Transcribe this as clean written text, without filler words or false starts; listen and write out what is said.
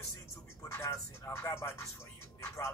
See two people dancing, I've got bad news for you. They probably.